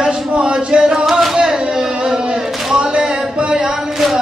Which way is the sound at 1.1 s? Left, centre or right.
Centre.